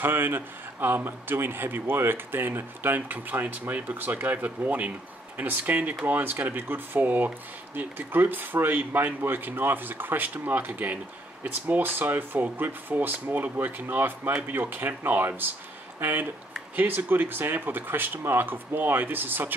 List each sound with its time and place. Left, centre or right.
0.0 s a man's voice: right